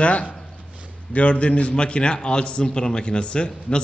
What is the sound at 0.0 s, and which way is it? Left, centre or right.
A man's voice, left.